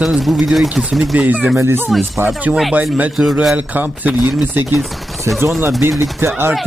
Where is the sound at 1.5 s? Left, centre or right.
Right.